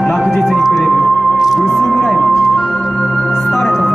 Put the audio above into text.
落日に暮れる薄暗い街、廃れた。